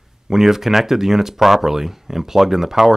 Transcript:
When you have connected the units properly and plugged in the power